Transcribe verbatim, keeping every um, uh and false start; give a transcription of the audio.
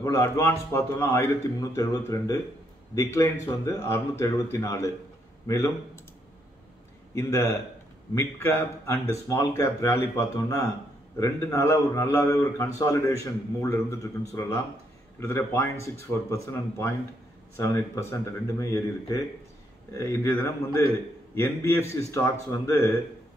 அதுபோல் அட்வான்ஸ் பார்த்தோம்னா ஆயிரத்தி முந்நூற்றி எழுபத்தி ரெண்டு, டிக்ளைன்ஸ் வந்து அறுநூத்தி எழுபத்தி நாலு. மேலும் இந்த mid cap and small cap rally பார்த்தோம்னா ரெண்டு நாளாக ஒரு நல்லாவே ஒரு கன்சாலிடேஷன் மூவ்ல இருந்துட்டு இருக்குன்னு சொல்லலாம். கிட்டத்தட்ட point six four percent and point seven eight percent ரெண்டுமே ஏறி இருக்கு. இன்றைய தினம் வந்து என்பிஎஃப்சி ஸ்டாக்ஸ் வந்து.